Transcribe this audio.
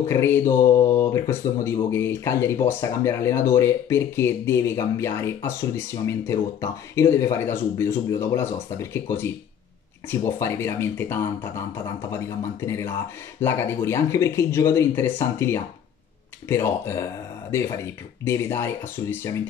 Credo per questo motivo che il Cagliari possa cambiare allenatore, perché deve cambiare assolutissimamente rotta e lo deve fare da subito, subito dopo la sosta, perché così si può fare veramente tanta tanta tanta fatica a mantenere la categoria, anche perché i giocatori interessanti li ha, però deve fare di più, deve dare assolutissimamente.